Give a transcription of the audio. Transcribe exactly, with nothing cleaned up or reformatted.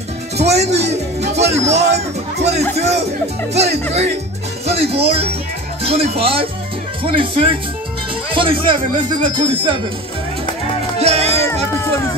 twenty, twenty-one, twenty-two, twenty-three, twenty-four, twenty-five, twenty-six, twenty-seven. Let's do that twenty-seven. Yay! Happy twenty-seven.